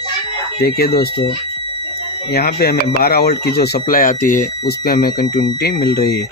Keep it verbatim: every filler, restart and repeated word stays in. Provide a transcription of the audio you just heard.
देखिए दोस्तों, यहाँ पे हमें बारह वोल्ट की जो सप्लाई आती है उस पर हमें कंटिन्यूटी मिल रही है।